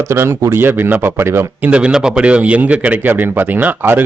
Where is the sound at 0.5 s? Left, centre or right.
Right.